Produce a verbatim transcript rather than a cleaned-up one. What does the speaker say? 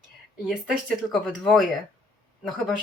Jesteście tylko we dwoje, no chyba że